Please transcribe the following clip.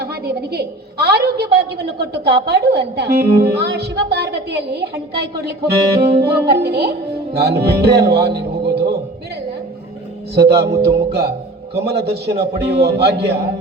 ಮಹಾದೇವನಿಗೆ ಆರೋಗ್ಯ ಭಾಗ್ಯವನ್ನು ಕೊಟ್ಟು ಕಾಪಾಡು ಅಂತ ಆ ಶಿವ ಪಾರ್ವತಿಯಲ್ಲಿ ಹಣ್ಕಾಯಿ ಕೊಡ್ಲಿಕ್ಕೆ ಹೋಗ್ತೀನಿ. ಹೋಗ್ ಬರ್ತೀನಿ. ನಾನು ಬಿಟ್ರೆ ಅಲ್ವಾ ನೀನು ಹೋಗೋದು? ಬಿಡಲ್ಲ. ಸದಾ ಮುದ್ದು ಮುಖ ಕಮಲ ದರ್ಶನ ಪಡೆಯುವ ಭಾಗ್ಯ.